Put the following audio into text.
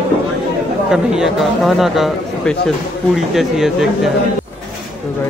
कन्हैया का, कान्हा का स्पेशल पूड़ी कैसी है देखते हैं। तो।